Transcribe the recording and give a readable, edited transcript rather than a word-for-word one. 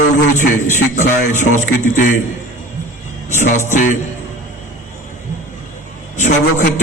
হয়েছে শিক্ষায়, সংস্কৃতিতে, স্বাস্থ্যে, সর্বক্ষেত্রে।